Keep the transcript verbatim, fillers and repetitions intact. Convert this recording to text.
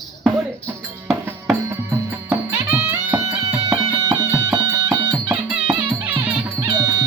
போடு.